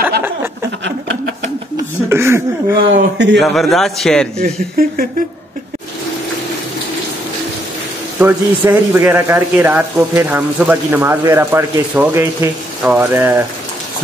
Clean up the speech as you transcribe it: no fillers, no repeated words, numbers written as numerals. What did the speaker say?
जबरदस्त शेर जी। तो जी सहरी वगैरह करके रात को फिर हम सुबह की नमाज वगैरह पढ़ के सो गए थे और।